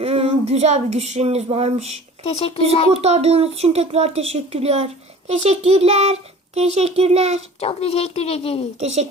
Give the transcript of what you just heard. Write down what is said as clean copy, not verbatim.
Güzel bir güçleriniz varmış. Teşekkürler. Bizi kurtardığınız için tekrar teşekkürler. Teşekkürler. Teşekkürler. Çok teşekkür ederiz. Teşekkür.